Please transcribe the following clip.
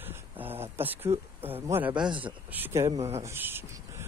Parce que moi à la base, je suis quand même...